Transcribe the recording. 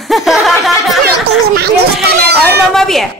और मम्मा भी है।